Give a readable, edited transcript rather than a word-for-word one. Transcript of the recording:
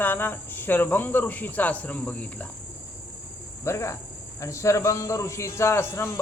असताना शरभंग ऋषीचा आश्रम बघितला बरं का. आणि शरभंग ऋषीचा आश्रम.